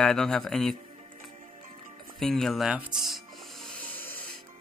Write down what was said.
I don't have any thingy left.